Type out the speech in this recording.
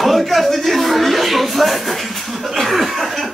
Он каждый день его ест, он знает, как это.